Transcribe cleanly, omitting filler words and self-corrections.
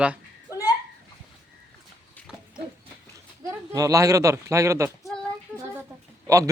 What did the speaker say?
লাহি করে ধর, লাহি করে ধর।